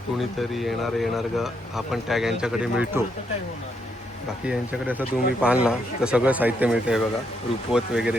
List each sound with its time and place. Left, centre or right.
0.2 s speech: centre
4.4 s speech: centre